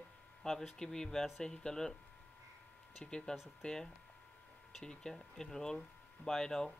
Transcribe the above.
आप इसकी भी वैसे ही कलर ठीक है कर सकते हैं, ठीक है। Enrol, bye now.